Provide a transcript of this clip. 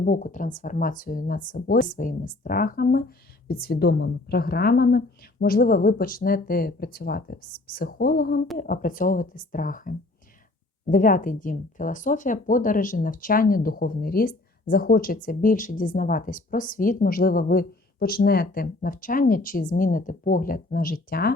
Глибоку трансформацію над собою, своїми страхами, підсвідомими програмами. Можливо, ви почнете працювати з психологом і опрацьовувати страхи. Дев'ятий дім – філософія, подорожі, навчання, духовний ріст. Захочеться більше дізнаватись про світ, можливо, ви почнете навчання чи зміните погляд на життя.